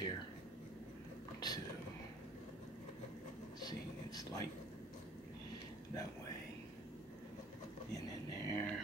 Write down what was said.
Here, two. See, it's light that way. And in there.